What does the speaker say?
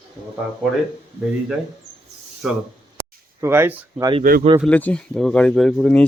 তো তারপরে বেরিয়ে যাই, চলো। তো গাইস, গাড়ি বের করে ফেলেছি, দেখো গাড়ি বের করে নিয়েছি।